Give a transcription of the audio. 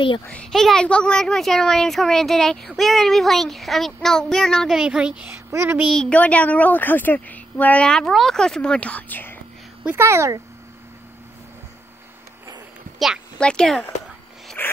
Video. Hey guys, welcome back to my channel. My name is Carter, and today we are going to be playing, I mean, no, we are not going to be playing. We're going to be going down the roller coaster. We're going to have a roller coaster montage with Kyler. Yeah, let's go.